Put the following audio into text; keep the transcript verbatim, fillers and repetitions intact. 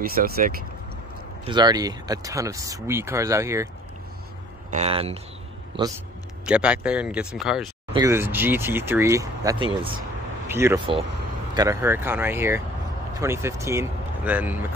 Be so sick. There's already a ton of sweet cars out here, and let's get back there and get some cars. Look at this G T three. That thing is beautiful. Got a Huracan right here, twenty fifteen, and then